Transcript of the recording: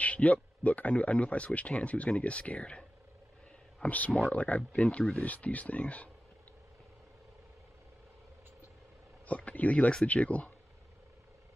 Yep. Look, I knew if I switched hands, he was gonna get scared. I'm smart. Like, I've been through these things. Look, he likes the jiggle.